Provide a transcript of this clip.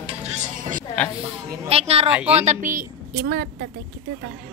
Hah? Ek ngarokok tapi imet teh kitu tah.